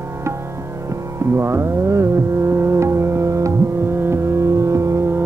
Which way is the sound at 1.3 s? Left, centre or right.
Right.